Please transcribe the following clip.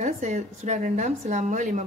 Saya sudah rendam selama 15